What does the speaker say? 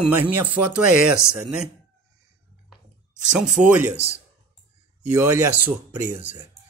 Mas minha foto é essa, né? São folhas. E olha a surpresa.